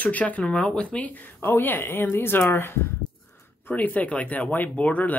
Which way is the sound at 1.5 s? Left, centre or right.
Left.